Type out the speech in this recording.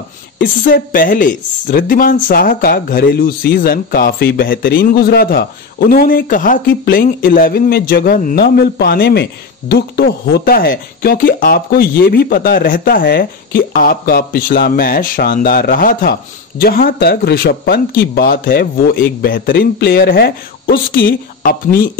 इससे पहले ऋद्धिमान साहा का घरेलू सीजन काफी बेहतरीन गुजरा था। उन्होंने कहा कि प्लेइंग 11 में जगह न मिल पाने में दुख तो होता है, क्योंकि आपको ये भी पता रहता है कि आपका पिछला मैच शानदार रहा था। जहां तक ऋषभ पंत की बात है, वो एक बेहतरीन प्लेयर है, उसकी अपनी।